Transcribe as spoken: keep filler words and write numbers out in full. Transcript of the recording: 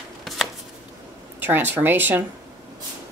Transformation.